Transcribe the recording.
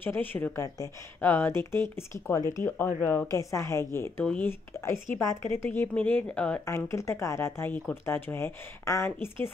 चलिए शुरू करते हैं, देखते हैं इसकी क्वालिटी और कैसा है ये। तो ये इसकी बात करें तो ये मेरे एंकल तक आ रहा था ये कुर्ता जो है, एंड इसके।